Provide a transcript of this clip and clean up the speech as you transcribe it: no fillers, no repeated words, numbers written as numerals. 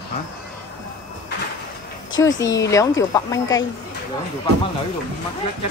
嚇？超市兩條8蚊雞。兩條8蚊嚟，呢度5蚊一。